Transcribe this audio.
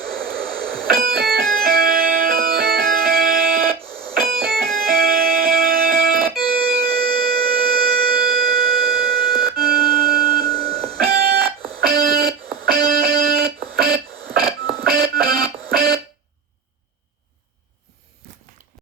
(no speech)